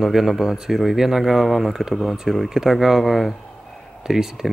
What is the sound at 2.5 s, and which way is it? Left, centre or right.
Speech, centre.